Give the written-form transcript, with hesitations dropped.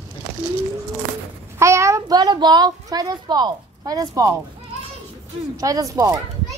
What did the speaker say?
Hey, I have a better ball. Try this ball. Try this ball. Try this ball.